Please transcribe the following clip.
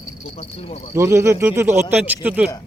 Kopattırma bak. Dur dur dur dur dur. Ottan çıktı dur.